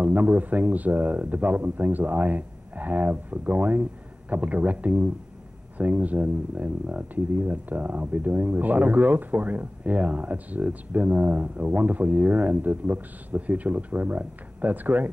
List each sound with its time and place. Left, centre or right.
0.0 s speech: right